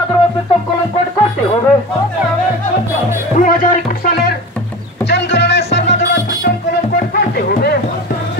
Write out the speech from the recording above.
প্রথম কলম কোড করতে হবে। 2021 সালের জনগণনায় সারনা ধরম প্রথম কলম কোড করতে হবে।